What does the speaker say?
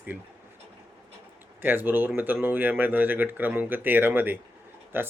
त्याचबरोबर मित्रांनो, या मैदानाच्या गट क्रमांक 13मध्ये तास.